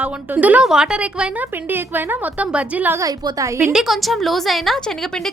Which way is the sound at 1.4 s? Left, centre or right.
Right.